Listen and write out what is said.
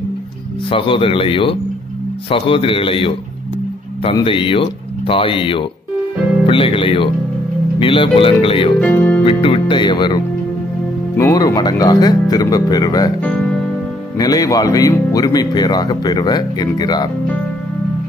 சகோதரர்களையோ சகோதரிகளையோ தந்தையோ தாயையோ பிள்ளைகளையோ நில புலன்களையோ விட்டுவிட்ட எவரும் 100 மடங்காக திரும்ப பெறுவர், நிலை வாழ்வையும் உரிமை பேறாக பெறுவர் என்கிறார்.